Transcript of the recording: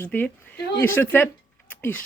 І що це. І